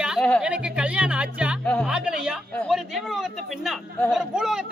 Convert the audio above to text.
எனக்கு கல்யாணம் ஆச்சா ஆகலையா? ஒரு தேவலோகத்து பெண்ணா ஒரு பூலோகத்து.